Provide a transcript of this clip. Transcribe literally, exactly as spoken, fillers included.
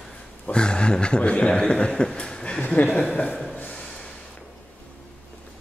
What's, what have you now,